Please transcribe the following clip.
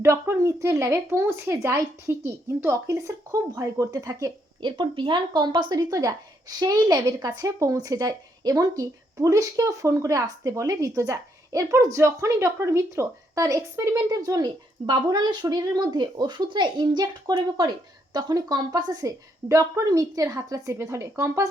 Doctor মিত্রের ল্যাবে পৌঁছে যায় ঠিকই, কিন্তু অখিলেশের খুব ভয় করতে থাকে। এরপর বিহান, কম্পাস ও ঋতজা সেই ল্যাবের কাছে পৌঁছে যায়, এমনকি পুলিশকেও ফোন করে আসতে বলে ঋতজা। এরপর যখনই ডক্টর মিত্র তার এক্সপেরিমেন্টের জন্য বাবুলালের শরীরের মধ্যে ওষুধটা ইনজেক্ট করে, তখনই কম্পাস এসে ডক্টর মিত্রের হাতটা চেপে ধরে। কম্পাস।